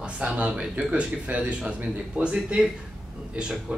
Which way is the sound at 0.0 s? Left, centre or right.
Centre.